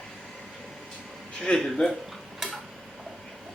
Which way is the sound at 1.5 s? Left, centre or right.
Left.